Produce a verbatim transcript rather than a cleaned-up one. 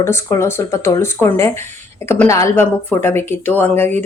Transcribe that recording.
ಫೋಟೋಸ್ಗಳು ಸ್ವಲ್ಪ ತೊಳಸ್ಕೊಂಡೆ, ಯಾಕಂದ್ರೆ ಆಲ್ಬಮಿಗೆ ಫೋಟೋ ಬೇಕಿತ್ತು, ಹಂಗಾಗಿ.